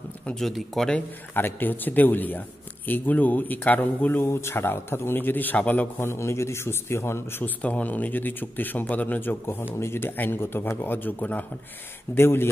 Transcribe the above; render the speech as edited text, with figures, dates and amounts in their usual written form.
যদি করে, আরেকটি হচ্ছে দেউলিয়া। এই কারণগুলো ছাড়া, অর্থাৎ উনি যদি সাবালক হন, উনি যদি সুস্থ হন, উনি যদি চুক্তি সম্পাদনের যোগ্য হন, উনি যদি আইনগতভাবে অযোগ্য না হন, দেউলিয়া।